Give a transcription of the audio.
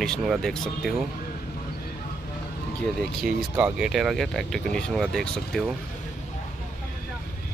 Condition वगैरह देख सकते हो। ये देखिए इसका आगे टायर आ गया, ट्रैक्टर कंडीशन वगैरह देख सकते हो।